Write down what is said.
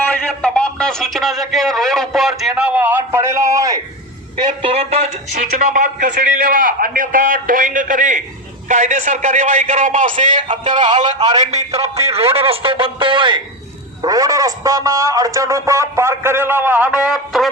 હોય છે. તમામના સૂચના છે કે રોડ ઉપર જેના વાહન પડેલા હોય તે તુરંત જ સૂચના બાદ ખસેડી લેવા, અન્યથા ટોઈંગ કરી કાયદેસર કાર્યવાહી કરવામાં આવશે. અત્યારે હાલ આરએનબી તરફથી રોડ રસ્તો બનતો હોય, રોડ રસ્તાના અડચણ ઉપર પાર્ક કરેલા વાહનો તુરંત.